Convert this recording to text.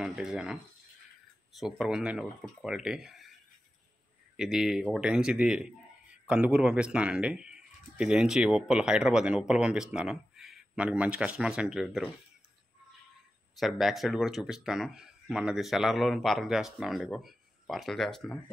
Design సూపర్గా ఉందండి, output quality. ఇది ఒకటి ఏంచి ఇది కందుకూరు పంపిస్తున్నానండి. ఇది ఏంచి ఉప్పల్, హైదరాబాద్ అండి, ఉప్పల్ పంపిస్తున్నాను. మనకి మంచి కస్టమర్స్ అంటే ఇద్దరు. సరే బ్యాక్ సైడ్ కూడా చూపిస్తాను. మనది సెలార్లో పార్సల్ చేస్తున్నాం అండి, పార్సల్ చేస్తున్నాం.